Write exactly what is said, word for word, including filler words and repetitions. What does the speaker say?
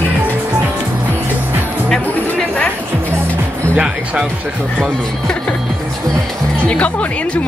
En moet ik het doen in het echt? Ja, ik zou zeggen gewoon doen. Je kan gewoon inzoomen.